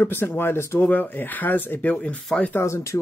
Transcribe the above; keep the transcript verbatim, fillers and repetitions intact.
hundred percent wireless doorbell. It has a built-in five thousand two